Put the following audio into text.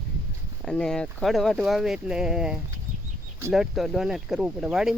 અને ખડ વાટવા આવે એટલે બ્લડ તો ડોનેટ કરવું પડે વાડી.